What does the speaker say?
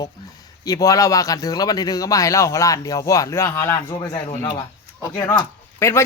อีพอเราว่ากันถึงแล้ววันที่ 1ก็มาให้เราล้านเดียวพ่อเหลือ5 ล้านสู้ไปใส่รถเราว่ะโอเคเนาะเป็น